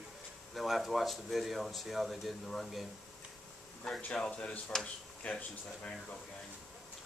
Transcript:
And then we'll have to watch the video and see how they did in the run game. Greg Childs had his first catch since that Vanderbilt game.